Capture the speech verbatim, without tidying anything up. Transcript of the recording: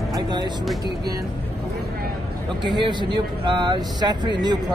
Hi guys, Ricky again. Okay, here's a new, uh, it's actually a new product.